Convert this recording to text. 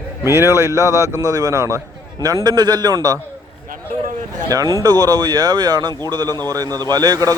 മീനുകളെ ഇല്ലാതാക്കുന്നത് ഇവനാണ്. ഞണ്ടിന്റെ ശല്യം ഉണ്ടോ? ഞണ്ട് കുറവ്, ഏവയാണ് കൂടുതലെന്ന് പറയുന്നത്. വലയിൽ.